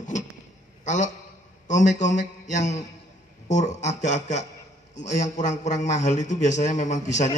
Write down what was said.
Kalau komik-komik yang agak-agak yang kurang-kurang mahal itu biasanya memang bisanya.